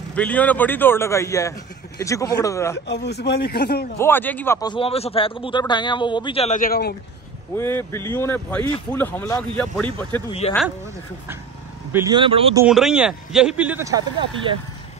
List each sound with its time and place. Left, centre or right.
0.1 s speech: centre
2.9 s speech: left
4.0 s speech: centre; by 7.0 s left
7.5 s speech: centre
10.4 s speech: centre
11.9 s speech: centre
12.6 s speech: centre